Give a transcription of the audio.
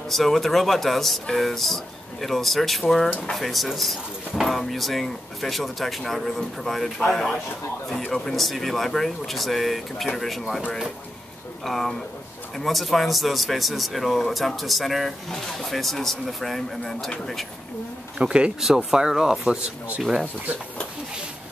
So what the robot does is it'll search for faces using a facial detection algorithm provided by the OpenCV library, which is a computer vision library. And once it finds those faces, it'll attempt to center the faces in the frame and then take a picture. Okay, so fire it off. Let's see what happens.